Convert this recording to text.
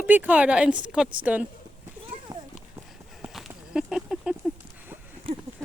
Big car in Scotstoun.